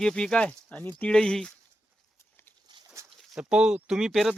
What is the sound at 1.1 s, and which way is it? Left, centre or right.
Speech, centre.